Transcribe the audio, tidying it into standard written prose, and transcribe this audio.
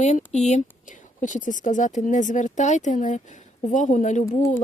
І хочеться сказати, не звертайте увагу на любу.